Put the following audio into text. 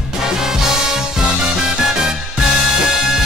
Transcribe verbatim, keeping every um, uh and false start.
(no speech)